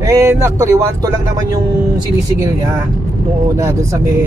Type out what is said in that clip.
And actually, 1-2 lang naman yung sinisingil niya nung una doon sa may